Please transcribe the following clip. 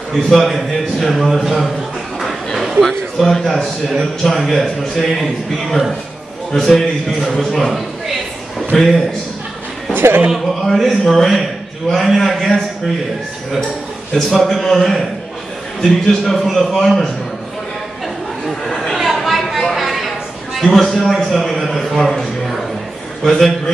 You fucking hipster motherfucker. Fuck that shit. Let me try and guess. Mercedes, Beamer. Mercedes, Beamer. Which one? Prius. Prius. Oh, it is Marin. Do I mean I guess Prius? It's fucking Marin. Did you just go from the farmer's market? Yeah, my patio. You were selling something at the farmer's market. Was it green?